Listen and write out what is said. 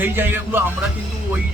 সেই জায়গাগুলো আমরা কিন্তু ওই।